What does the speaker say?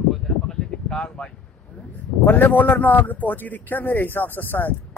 बल्ले बॉलर में आग पहुंची दिखे मेरे हिसाब से शायद।